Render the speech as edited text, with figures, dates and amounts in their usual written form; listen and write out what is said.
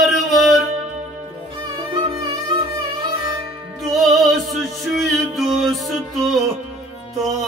Dost چھُے دوستو۔